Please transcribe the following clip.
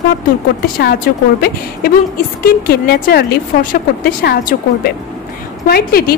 ভাব দূর করতে সাহায্য করবে এবং স্কিনকে ন্যাচারালি ফর্সা করতে সাহায্য করবে। White lady.